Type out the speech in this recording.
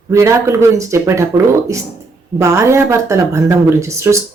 విడాకుల గురించి చెప్పేటప్పుడు భార్యాభర్తల బంధం గురించి,